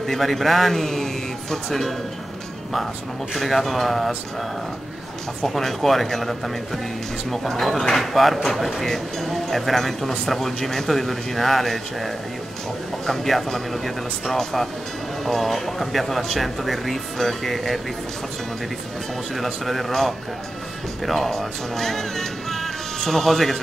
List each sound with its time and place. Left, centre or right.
0.0 s a man's voice: centre
3.3 s speech: centre
5.4 s a man's voice: centre
19.3 s speech: centre